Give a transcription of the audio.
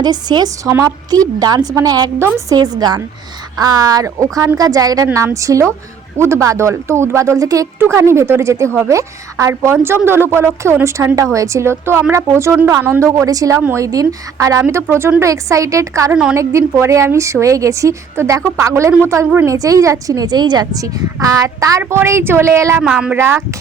আমাদের শেষ সমাপ্তি ডান্স, মানে একদম শেষ গান। আর ওখানকার জায়গাটার নাম ছিল উদবাদল। তো উদবাদল থেকে একটুখানি ভেতরে যেতে হবে। আর পঞ্চম দোল উপলক্ষে অনুষ্ঠানটা হয়েছিল। তো আমরা প্রচণ্ড আনন্দ করেছিলাম ওই দিন। আর আমি তো প্রচণ্ড এক্সাইটেড, কারণ অনেক দিন পরে আমি শোয়ে গেছি। তো দেখো পাগলের মতো আমি পুরো নেচেই যাচ্ছি, নেচেই যাচ্ছি। আর তারপরেই চলে এলাম আমরা।